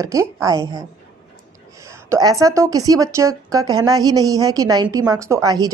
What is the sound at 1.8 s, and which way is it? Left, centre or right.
Speech, centre.